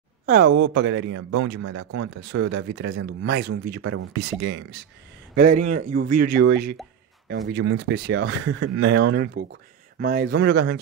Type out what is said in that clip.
Ah, opa, galerinha, bom demais da conta? Sou eu, Davi, trazendo mais um vídeo para One Piece Games. Galerinha, e o vídeo de hoje é um vídeo muito especial, na real nem um pouco. Mas vamos jogar rank.